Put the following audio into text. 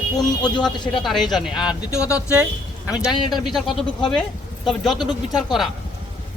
কোন অজুহাতে সেটা তারাই জানে। আর দ্বিতীয় কথা হচ্ছে, আমি জানি না এটার বিচার কতটুকু হবে, তবে যতটুকু বিচার করা।